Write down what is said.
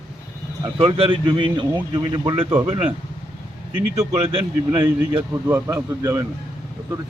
আর সরকারি জমিন অমুক জমিনে বললে তো হবে না, চিহ্নিত করে দেন যে না এই জায়গা তো যাবে না। যতটা।